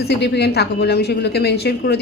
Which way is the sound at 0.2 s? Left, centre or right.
Left.